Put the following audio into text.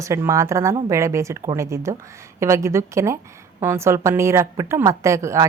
ಮಾತ್ರ ನಾನು ಬೇಳೆ ಬೇಯಿಸಿಟ್ಕೊಂಡಿದ್ದಿದ್ದು. ಇವಾಗ ಇದಕ್ಕೇ ಒಂದು ಸ್ವಲ್ಪ ನೀರು ಹಾಕ್ಬಿಟ್ಟು ಮತ್ತೆ.